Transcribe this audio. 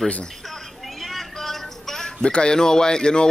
Prison. Yeah, but Because you know why? You know.